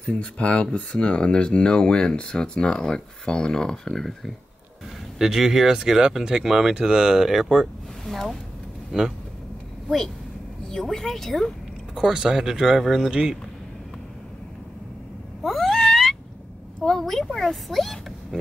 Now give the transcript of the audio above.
Things piled with snow, and there's no wind, so it's not like falling off and everything. Did you hear us get up and take Mommy to the airport? No. No? Wait, you were there too? Of course, I had to drive her in the Jeep. What? Well, we were asleep.